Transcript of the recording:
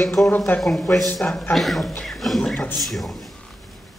Ricorda con questa annotazione.